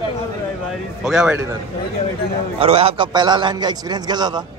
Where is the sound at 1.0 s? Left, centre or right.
Centre.